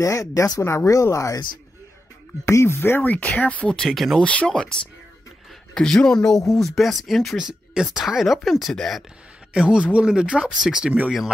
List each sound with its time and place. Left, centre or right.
0.0 s speech: left
2.4 s speech: left; by 3.8 s centre
3.8 s speech: centre
4.2 s speech: centre
5.8 s speech: centre
9.5 s speech: centre